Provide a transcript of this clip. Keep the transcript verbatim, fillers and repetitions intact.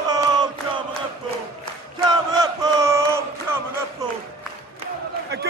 Come on, Liverpool! Come on, Liverpool! Come on, Liverpool!